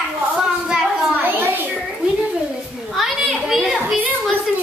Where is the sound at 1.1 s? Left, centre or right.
Right.